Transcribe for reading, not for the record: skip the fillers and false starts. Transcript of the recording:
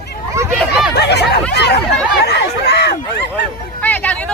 Serem.